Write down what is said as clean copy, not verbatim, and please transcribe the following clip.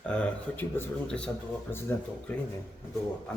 Хотів би звернутися до президента України, до